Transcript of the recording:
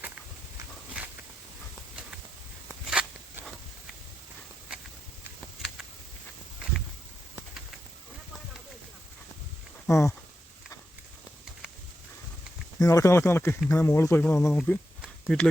ആ, നീ നടക്ക് നടക്ക് നടക്ക്. ഇങ്ങനെ മുകളിൽ പോയി വന്നാൽ നമുക്ക് വീട്ടിലേക്ക്.